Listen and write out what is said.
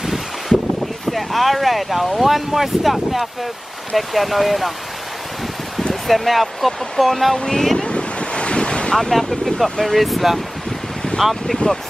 He said, all right, one more stop me have to make you know, you know. He said, me have a couple pound of weed and me have to pick up my Rizla and pick up